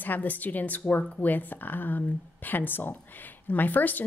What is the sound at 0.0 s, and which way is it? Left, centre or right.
Speech, left.